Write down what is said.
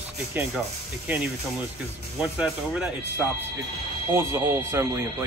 It can't go. It can't even come loose because once that's over that, it stops. It holds the whole assembly in place.